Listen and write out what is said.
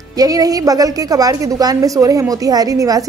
यही नहीं, बगल के कबाड़ की दुकान में सो रहे मोतिहारी निवासी